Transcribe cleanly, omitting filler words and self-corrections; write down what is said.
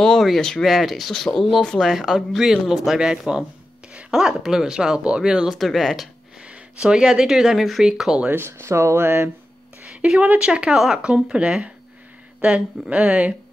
Glorious red. It's just lovely. I really love the red one. I like the blue as well, but I really love the red. So yeah, they do them in three colours. So if you want to check out that company, then.